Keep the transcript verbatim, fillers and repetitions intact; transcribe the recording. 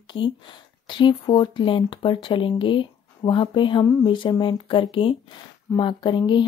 की three fourth length पर चलेंगे, वहाँ पे हम मेजरमेंट करके मार्क करेंगे।